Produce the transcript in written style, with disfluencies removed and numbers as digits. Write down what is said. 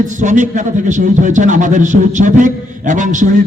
শ্রমিক নেতা থেকে শহীদ হয়েছেন আমাদের শহীদ শফিক এবং শহীদ।